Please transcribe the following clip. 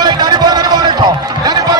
Danny Boy, Danny Boy.